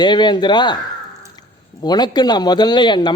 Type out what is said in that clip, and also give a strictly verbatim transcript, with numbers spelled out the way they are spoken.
தேவேந்திரா, உனக்கு நான் முதல்ல என்.